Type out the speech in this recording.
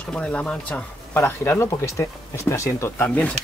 Que poner la marcha para girarlo porque este asiento también se